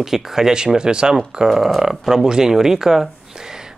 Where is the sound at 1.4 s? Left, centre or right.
Centre.